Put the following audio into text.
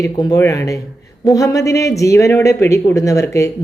ഇരിക്കുമ്പോഴാണ് മുഹമ്മദിനെ ജീവനോടെ പിടികൂടുന്നവർക്ക്